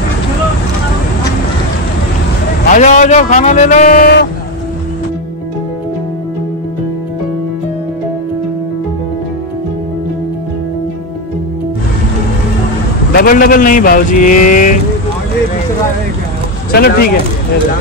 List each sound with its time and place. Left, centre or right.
2.6 s a man's voice: left
13.1 s a man's voice: left
16.7 s a man's voice: left